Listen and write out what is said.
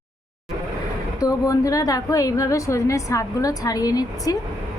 তো বন্ধুরা দেখো, এইভাবে সজনের শাকগুলো ছাড়িয়ে নিচ্ছি।